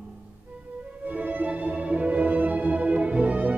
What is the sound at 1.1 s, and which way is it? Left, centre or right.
Music, right.